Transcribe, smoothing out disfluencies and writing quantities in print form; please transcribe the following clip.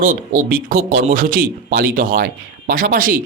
ও বিক্ষোভ কর্মসূচি পালিত হয়। পাশাপাশি।